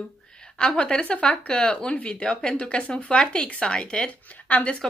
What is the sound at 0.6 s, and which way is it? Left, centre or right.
A woman's voice, centre.